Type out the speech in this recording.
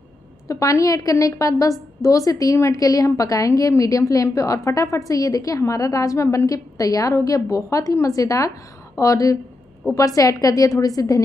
तो पानी ऐड करने के बाद बस 2 से 3 मिनट के लिए हम पकाएंगे मीडियम फ्लेम पे। और फटाफट से ये देखिए हमारा राजमा बन के तैयार हो गया, बहुत ही मज़ेदार। और ऊपर से ऐड कर दिया थोड़ी सी धनिया।